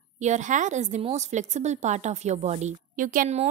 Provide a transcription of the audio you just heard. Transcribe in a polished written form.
Your hair is the most flexible part of your body. You can mold